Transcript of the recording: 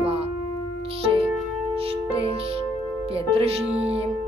2, 3, 4, 5, držím.